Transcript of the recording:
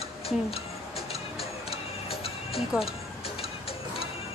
হুম, কর।